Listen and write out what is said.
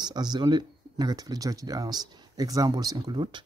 As the only negatively charged ions. Examples include.